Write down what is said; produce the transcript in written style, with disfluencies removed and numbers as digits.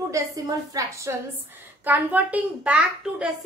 Decimal fractions, converting back to decimal.